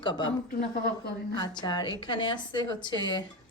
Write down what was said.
কাবাব। Tuna কাবাব করি না। আচ্ছা, আর এখানে আছে হচ্ছে।